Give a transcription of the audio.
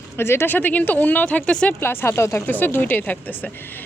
যেটার সাথে কিন্তু উন্নাও থাকতেছে প্লাস হাতাও থাকতেছে, দুইটাই থাকতেছে।